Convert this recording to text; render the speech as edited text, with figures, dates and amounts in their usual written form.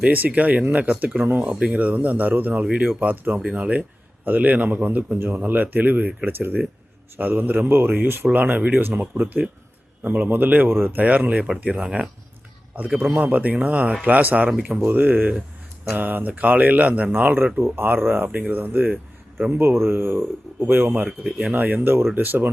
பேசிக்காக என்ன கற்றுக்கணும் அப்படிங்கிறத வந்து அந்த 60 நாள் வீடியோ பார்த்துட்டோம் அப்படின்னாலே அதிலே நமக்கு வந்து கொஞ்சம் நல்ல தெளிவு கிடச்சிருது. ஸோ அது வந்து ரொம்ப ஒரு யூஸ்ஃபுல்லான வீடியோஸ் நம்ம கொடுத்து நம்மளை முதல்ல ஒரு தயார் நிலையப்படுத்திடுறாங்க. அதுக்கப்புறமா பார்த்திங்கன்னா கிளாஸ் ஆரம்பிக்கும் போது அந்த காலையில் அந்த 4:30 to 6:30 அப்படிங்கிறது வந்து ரொம்ப ஒரு உபயோகமாக இருக்குது. ஏன்னா எந்த ஒரு டிஸ்டர்பன்ஸ்.